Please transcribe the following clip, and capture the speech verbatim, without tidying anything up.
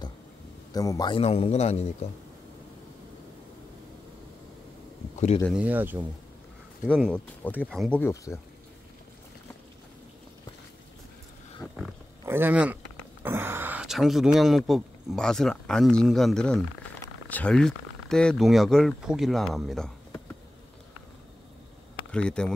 근데 뭐 많이 나오는 건 아니니까 그러려니 해야죠 뭐. 이건 어, 어떻게 방법이 없어요. 왜냐면 장수 농약농법 맛을 안 인간들은 절대 농약을 포기를 안 합니다. 그렇기 때문에.